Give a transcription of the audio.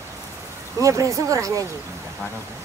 Nye breng sungguh rahnya ji.